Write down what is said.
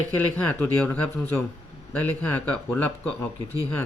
แค่เลข 5 ตัวเดียวนะครับท่านผู้ชม ได้เลข 5 ก็ผลลัพธ์ก็ออกอยู่ที่